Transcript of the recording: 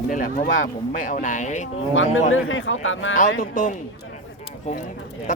นี่แหละเพราะว่าผมไม่เอาไหน หวังลึกๆให้เขากลับมา เอาตรงๆ ผม